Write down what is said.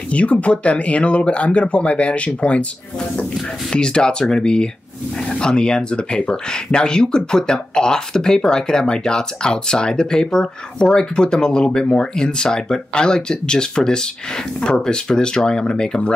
You can put them in a little bit. I'm going to put my vanishing points. These dots are going to be on the ends of the paper. Now you could put them off the paper. I could have my dots outside the paper, or I could put them a little bit more inside, but I like to, just for this purpose, for this drawing, I'm going to make them